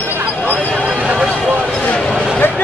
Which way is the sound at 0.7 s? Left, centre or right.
Right.